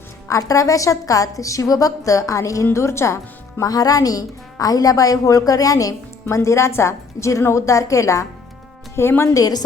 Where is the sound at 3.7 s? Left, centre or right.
Left.